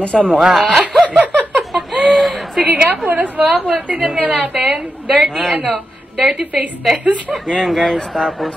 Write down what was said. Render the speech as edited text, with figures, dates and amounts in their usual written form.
Nasa mukha. Sige nga, punas mo nga. Punas. Tignan nga natin. Dirty, ano, dirty face test. Ngayon guys, tapos.